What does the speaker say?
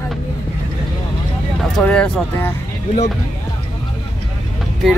अब थोड़ी देर सोते हैं। फिर।